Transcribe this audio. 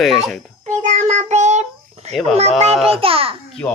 হয়ে গেছে একদম। এ বাবা, কি।